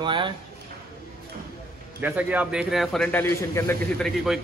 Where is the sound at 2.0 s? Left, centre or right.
Centre.